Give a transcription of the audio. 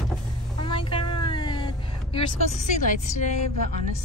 Oh my god. We were supposed to see lights today, but honestly,